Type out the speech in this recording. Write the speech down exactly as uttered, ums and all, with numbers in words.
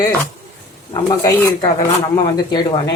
நம்ம கை இருக்காதெல்லாம் நம்ம வந்து தேடுவானே.